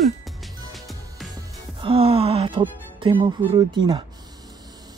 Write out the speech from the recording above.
はあ、とってもフルーティーな。